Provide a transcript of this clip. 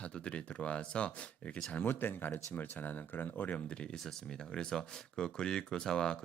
사도들이 들어와서 이렇게 잘못된 가르침을 전하는 그런 어려움들이 있었습니다. 그래서 그 그리스 교사와